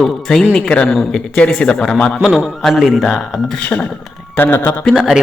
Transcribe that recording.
ಸೈನಿಕರನ್ನು ಎಚ್ಚರಿಸಿದ ಪರಮಾತ್ಮನು ಅಲ್ಲಿಂದ ಅದೃಶ್ಯನಾಗುತ್ತಾನೆ. ತನ್ನ ತಪ್ಪಿನ.